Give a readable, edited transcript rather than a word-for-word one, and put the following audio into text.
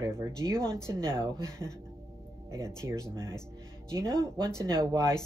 Over. Do you want to know? I got tears in my eyes. Do you want to know why